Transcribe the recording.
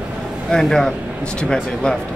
And it's too bad they left.